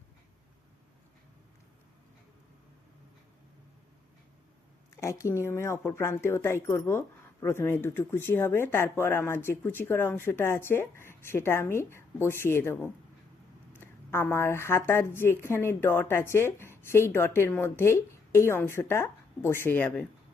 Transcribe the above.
একই নিয়মে অপর প্রান্তেও তাই করব। প্রথমে দুটো কুচি হবে, তারপর আমার যে কুচি করা অংশটা আছে সেটা আমি বসিয়ে দেব। আমার হাতার যেখানে ডট আছে সেই ডটের মধ্যেই এই অংশটা বসে যাবে।